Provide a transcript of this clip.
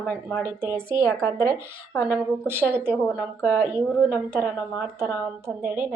Comment ಮಾಡಿ ತಿಳಿಸಿ. ಯಾಕಂದರೆ ನಮಗೂ ಖುಷಿಯಾಗುತ್ತೆ, ಹೋ ನಮ್ಮ ಇವರು ನಮ್ಮ ಥರನ ಮಾಡ್ತಾರಾ ಅಂತಂದೇಳಿ.